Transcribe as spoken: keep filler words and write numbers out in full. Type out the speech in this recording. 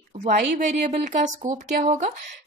Y variable का scope क्या होगा?